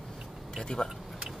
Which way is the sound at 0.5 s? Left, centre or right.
Centre.